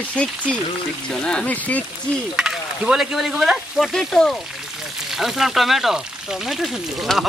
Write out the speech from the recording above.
শিখছি। শিখছো না? আমি শিখছি। কি বলে, কি বলে, কি বলে? পটেটো। আমি শুনলাম টমেটো। টমেটো শুনলি?